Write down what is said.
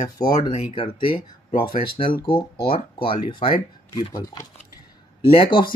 Afford नहीं करते professional को और क्वालिफाइड पीपल को। Lack of